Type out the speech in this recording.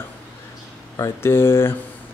Right there.